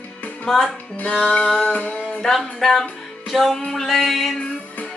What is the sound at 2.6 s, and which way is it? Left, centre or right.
Music, centre.